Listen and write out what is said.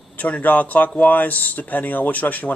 Turn your dial clockwise, depending on which direction you want.